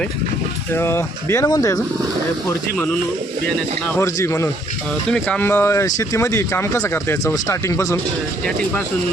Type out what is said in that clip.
बियाणं कोणतं याचं? 4G म्हणून बियाण्याचं नाव. 4G म्हणून. तुम्ही काम शेतीमध्ये काम कसं करता याचं स्टार्टिंगपासून? स्टार्टिंगपासून.